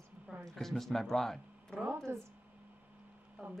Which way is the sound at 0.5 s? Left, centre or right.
Centre.